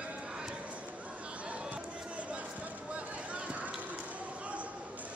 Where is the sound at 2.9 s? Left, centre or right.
Right.